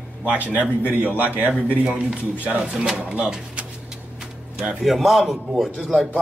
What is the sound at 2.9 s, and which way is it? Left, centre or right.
Speech, right.